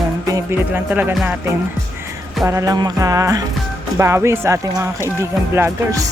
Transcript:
Pinipilit lang talaga natin para lang makabawi sa ating mga kaibigan vloggers.